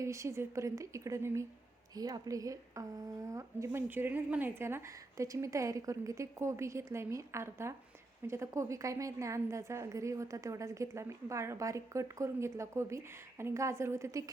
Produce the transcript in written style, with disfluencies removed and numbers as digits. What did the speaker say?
शिजेपर्यंत इकडं मी हे आपले हे म्हणजे मंचुरियनच म्हणायचं याला, त्याची मी तयारी करून घेते. कोबी घेतला आहे मी अर्धा, म्हणजे आता कोबी काय माहीत नाही, अंदाजा घरी होता तेवढाच घेतला मी, बारीक कट करून घेतला कोबी. आणि गाजर होते ते.